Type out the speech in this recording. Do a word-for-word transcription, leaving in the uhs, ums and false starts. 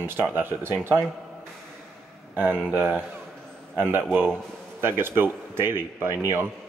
Start that at the same time, and uh, and that will that gets built daily by Neon.